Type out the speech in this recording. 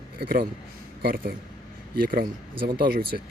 Екран, карта і екран завантажуються.